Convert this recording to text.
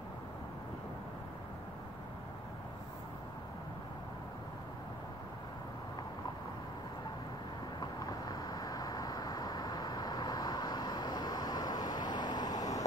(no speech)